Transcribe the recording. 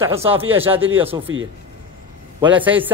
حصافية شاذلية صوفية، ولا سيد.